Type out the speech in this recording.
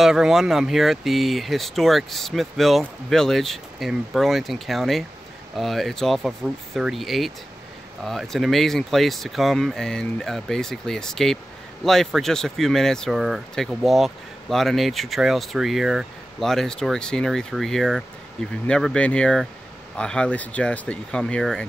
Hello everyone, I'm here at the historic Smithville Village in Burlington County. It's off of Route 38. It's an amazing place to come and basically escape life for just a few minutes or take a walk. A lot of nature trails through here, a lot of historic scenery through here. If you've never been here, I highly suggest that you come here and